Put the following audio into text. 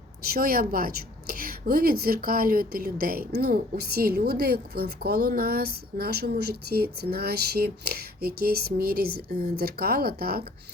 Що я бачу? Ви віддзеркалюєте людей. Ну, усі люди навколо нас, в нашому житті, це наші в якійсь мірі дзеркала, так?